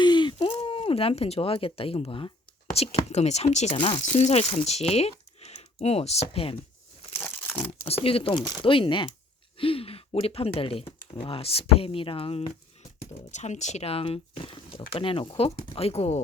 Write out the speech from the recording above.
오, 우리 남편 좋아하겠다. 이건 뭐야? 치킨, 그러면 참치잖아. 순살 참치. 오, 스팸. 여기 또 있네. 우리 팜델리. 와, 스팸이랑 또 참치랑 또 꺼내놓고. 아이고.